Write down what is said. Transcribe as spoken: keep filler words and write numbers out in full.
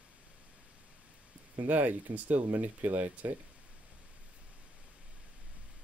From there you can still manipulate it.